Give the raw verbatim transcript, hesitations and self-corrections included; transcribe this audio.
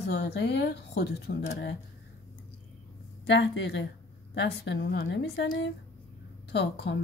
ذائقه خودتون داره. ده دقیقه دست به نونا نمی‌زنیم تا کامل.